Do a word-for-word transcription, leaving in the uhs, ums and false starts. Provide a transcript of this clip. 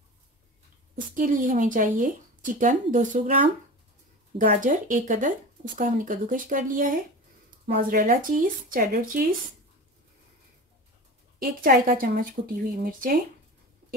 उसके लिए हमें चाहिए चिकन दो सौ ग्राम, गाजर एक अदद, उसका हमने कद्दूकश कर लिया है, मोज़रेला चीज़, चेडर चीज़, एक चाय का चम्मच कुटी हुई मिर्चें।